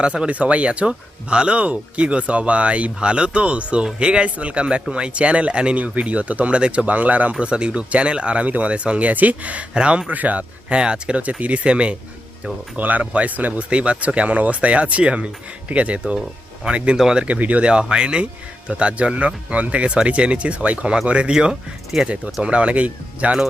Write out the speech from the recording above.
আশা করি সবাই আছো ভালো। কি গো সবাই ভালো তো? So hey guys, welcome back to my channel and new video. তো তোমরা দেখছো বাংলা রামপ্রসাদ ইউটিউব চ্যানেল, আর আমি তোমাদের সঙ্গে আছি রামপ্রসাদ। হ্যাঁ, আজকের হচ্ছে 30শে মে। তো গলার ভয়েস শুনে বুঝতেই পারছো কেমন অবস্থায় আছি আমি, ঠিক আছে? তো অনেকদিন তোমাদেরকে ভিডিও দেওয়া হয়নি, তো তার জন্য মন থেকে সরি চেয়ে নিচ্ছি, সবাই ক্ষমা করে দিও, ঠিক আছে? তো তোমরা অনেকেই জানো।